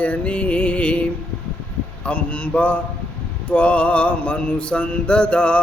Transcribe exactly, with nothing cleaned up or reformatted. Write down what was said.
అంబ త్వామనుసందదామి.